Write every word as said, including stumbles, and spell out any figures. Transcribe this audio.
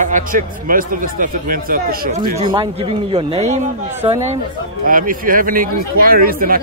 I checked most of the stuff that went out the shop. yes. Do, do you mind giving me your name, surname? Um, if you have any inquiries, then I